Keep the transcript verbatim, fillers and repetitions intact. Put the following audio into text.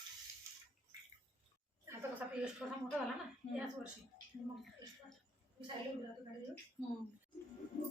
आता कसा यश थोडासा मोठा झाला ना याच वर्षी, मग यश मी साईडला उभी राहतो गाडी. हम्म.